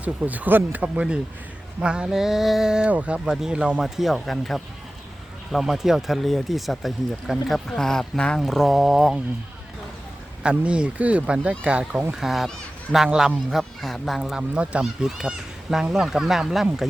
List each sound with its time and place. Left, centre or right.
0.0 s speech: right
1.8 s speech: centre
2.1 s speech: centre
2.9 s speech: right
3.2 s speech: centre
7.7 s speech: centre
8.4 s speech: centre
10.4 s speech: right
12.1 s speech: centre
14.5 s speech: right
15.0 s speech: centre